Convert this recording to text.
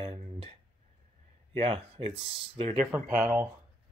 And yeah, they're a different panel.